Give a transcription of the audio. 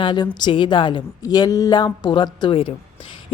ചെയ്താലും എല്ലാം പുറത്തു വരും.